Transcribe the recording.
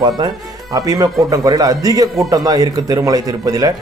பார்த்தேன். அப்பயுமே கூட்டம் குறையில, அதிக கூட்டம் தான் இருக்குது திருமலை திருப்பதியில்.